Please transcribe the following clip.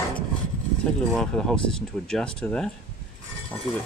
Take a little while for the whole system to adjust to that. I'll give it